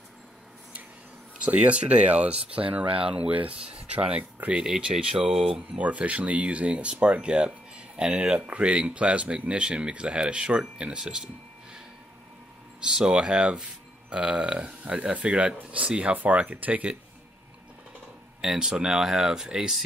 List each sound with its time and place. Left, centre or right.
1.4 s speech: right
4.2 s speech: right
4.6 s speech: centre
5.8 s speech: right
12.8 s speech: centre
18.4 s speech: centre